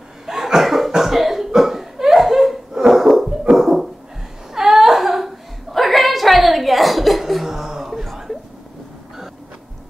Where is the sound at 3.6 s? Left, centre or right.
Centre.